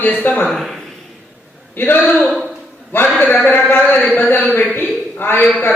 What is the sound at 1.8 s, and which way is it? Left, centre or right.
Speech, left.